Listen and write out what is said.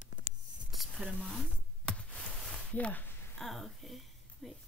Just put them on? Yeah. Oh, okay. Wait.